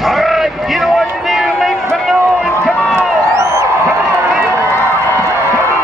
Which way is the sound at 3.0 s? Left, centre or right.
Right.